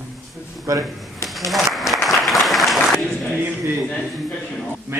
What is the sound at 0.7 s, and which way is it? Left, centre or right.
Speech, right.